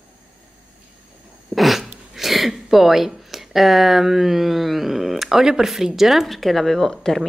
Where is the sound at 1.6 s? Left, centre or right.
Centre.